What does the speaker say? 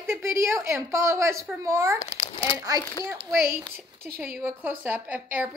The video and follow us for more. And I can't wait to show you a close-up of every